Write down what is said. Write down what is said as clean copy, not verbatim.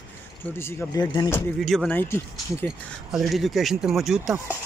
छोटी सी अपडेट देने के लिए वीडियो बनाई थी क्योंकि ऑलरेडी लोकेशन पे मौजूद था।